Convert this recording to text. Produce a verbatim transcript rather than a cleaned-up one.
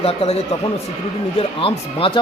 ধাক্কা লাগে, তখন সিকিউরিটি নিজের আর্মস বাঁচা।